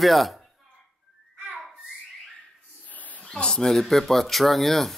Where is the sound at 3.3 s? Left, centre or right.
Centre.